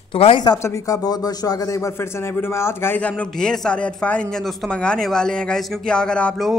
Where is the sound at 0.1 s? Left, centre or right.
Left.